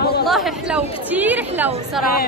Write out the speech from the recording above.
والله حلو كثير حلو صراحة.